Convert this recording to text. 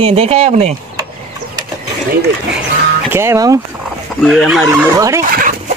देखा है आपने? नहीं देखा। क्या है मामू? ये हमारी अरे।